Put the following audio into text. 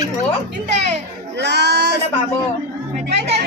Hindi. Sa lababo. Pwede.